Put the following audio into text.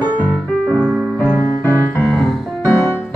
(no speech)